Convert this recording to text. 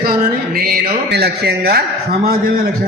నేను లక్ష్యంగా సమాజమే లక్ష్యంగా.